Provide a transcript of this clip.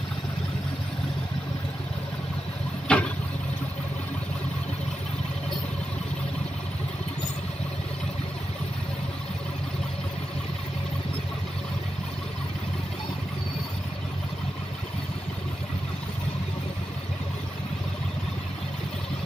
(no speech)